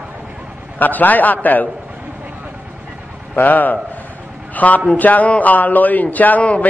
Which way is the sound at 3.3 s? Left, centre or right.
Left.